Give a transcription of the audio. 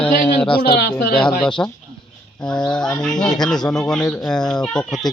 রাস্তার বেহাল দশা। আমি এখানে জনগণের পক্ষ থেকে।